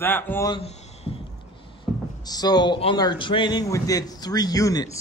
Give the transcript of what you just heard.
That one. So on our training, we did 3 units.